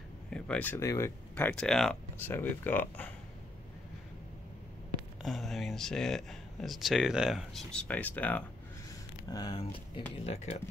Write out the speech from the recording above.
Basically, we packed it out, so we've got, oh, there you can see it, there's two there spaced out, and if you look at